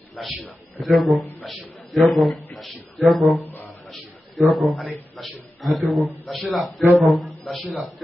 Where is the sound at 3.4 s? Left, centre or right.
Left.